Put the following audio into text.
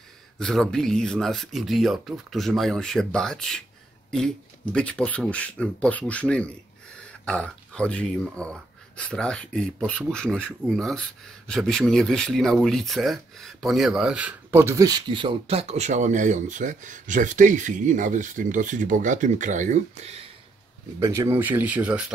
Zrobili z nas idiotów, którzy mają się bać i być posłusznymi. A chodzi im o strach i posłuszność u nas, żebyśmy nie wyszli na ulicę, ponieważ podwyżki są tak oszałamiające, że w tej chwili, nawet w tym dosyć bogatym kraju, będziemy musieli się zastanowić.